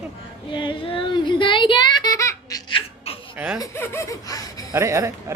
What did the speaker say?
हैं? अरे अरे।